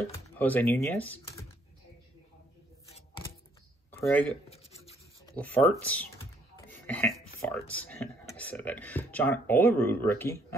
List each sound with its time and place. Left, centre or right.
0.4 s speech: centre
3.9 s speech: centre
4.5 s filing: left
5.4 s speech: centre